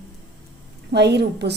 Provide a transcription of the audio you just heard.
வயிறு உப்புசம்.